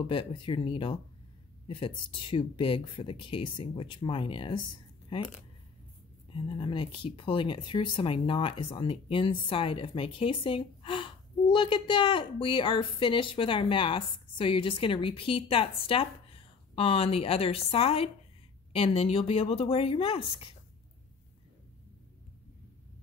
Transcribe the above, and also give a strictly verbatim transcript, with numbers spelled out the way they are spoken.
Bit with your needle if it's too big for the casing, which mine is. Okay. And then I'm gonna keep pulling it through so my knot is on the inside of my casing. Look at that. We are finished with our mask. So you're just gonna repeat that step on the other side, and then you'll be able to wear your mask.